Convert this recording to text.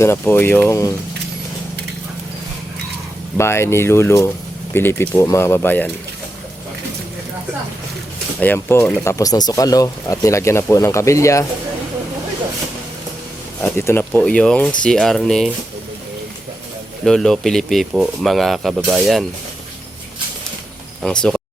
Ito na po yung bahay ni Lolo Felipe po, mga kababayan. Ayan po, natapos ng sukalo at nilagyan na po ng kabilya. At ito na po yung CR ni Lolo Felipe po, mga kababayan. Ang sukalo.